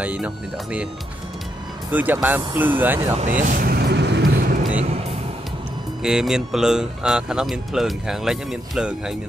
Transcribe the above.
ហើយនោះអ្នកនរគ្នាគឺចាប់បានភ្លឺហើយអ្នកនរគ្នានេះគេមានភ្លើងខាងនោះមានភ្លើងខាងលិចមានភ្លើងហើយមាន។